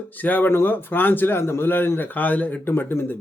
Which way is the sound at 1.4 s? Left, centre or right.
Left.